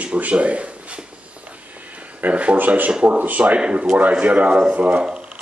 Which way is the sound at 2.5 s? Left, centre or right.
Right.